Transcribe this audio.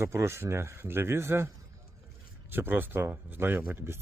Запрошення для візи, чи просто знайомий тобі з